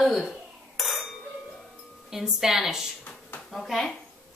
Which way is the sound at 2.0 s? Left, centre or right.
Centre.